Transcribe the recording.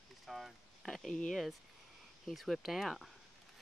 He's tired. He is. He's whipped out.